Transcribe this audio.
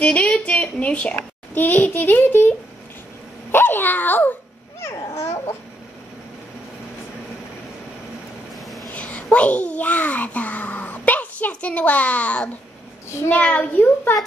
Do do do. New shirt. Do do do do do. Hello. Hello. We are the best chefs in the world. Now you about